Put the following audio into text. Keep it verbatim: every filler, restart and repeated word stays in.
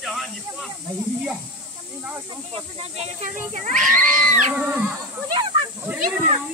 哎呀！